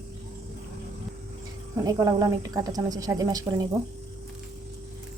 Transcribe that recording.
এখন এই কলাগুলো আমি একটু কাঁটা চামচের সাহায্যে ম্যাশ করে নেব।